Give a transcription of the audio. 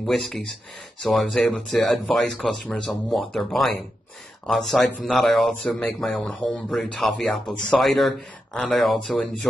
whiskies. So I was able to advise customers on what they're buying. Aside from that, I also make my own homebrew toffee apple cider, and I also enjoy